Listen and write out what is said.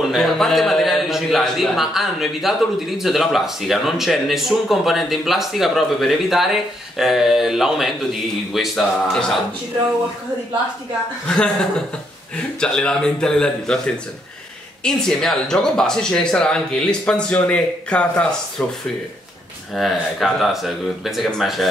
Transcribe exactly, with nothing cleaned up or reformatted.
A parte materiali riciclati, ma hanno evitato l'utilizzo della plastica. Non c'è nessun componente in plastica proprio per evitare eh, l'aumento di questa. Esatto. Ci trovo qualcosa di plastica. Già le lamentele da dietro, attenzione. Insieme al gioco base ci sarà anche l'espansione Catastrofe. Eh, catastrofe, pensa che mai c'è.